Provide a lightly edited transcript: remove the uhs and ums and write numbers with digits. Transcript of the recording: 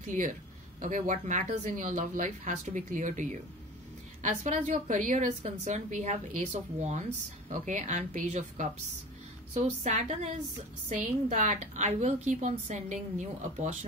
Clear. Okay, what matters in your love life has to be clear to you. As far as your career is concerned, we have Ace of Wands, okay, and Page of Cups. So Saturn is saying that I will keep on sending new opportunities.